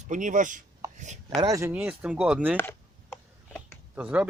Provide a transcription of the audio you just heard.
Ponieważ na razie nie jestem głodny, to zrobię.